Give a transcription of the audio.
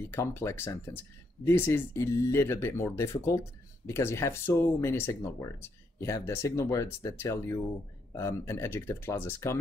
Complex sentence. This is a little bit more difficult because you have so many signal words. You have the signal words that tell you an adjective clause is coming.